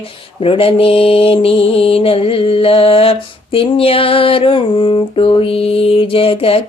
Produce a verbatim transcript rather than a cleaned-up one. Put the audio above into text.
ಮೃಡನೆ ನೀನಲ್ಲ ತಿನ್ಯಾರುಂಟು ಈ ಜಗ.